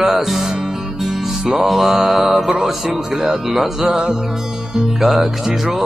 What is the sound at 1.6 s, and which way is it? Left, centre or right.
Music, centre.